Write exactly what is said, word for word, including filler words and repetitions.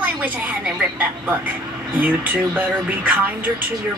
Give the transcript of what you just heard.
I wish I hadn't ripped that book. You two better be kinder to your